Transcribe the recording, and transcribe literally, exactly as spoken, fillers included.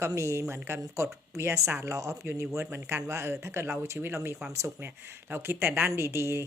ก็มีเหมือนกันกฎวิทยาศาสตร์ law of universe เหมือนกันว่าเออถ้าเกิดเราชีวิตเรามีความสุขเนี่ย เราคิดแต่ด้านดี